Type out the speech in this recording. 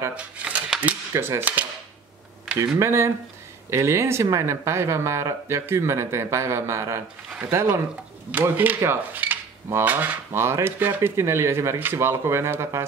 Ykkösestä 10, eli ensimmäinen päivämäärä ja 10. päivämäärään. Ja tällöin voi kulkea maareittiä pitkin, eli esimerkiksi Valko-Venäjältä.